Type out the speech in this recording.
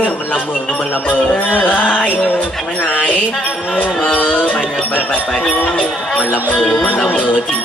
มันละเมอมันละเมอเฮ้ยไปไหน เออไปไปไปไป มันละเมอมันละเมอจริง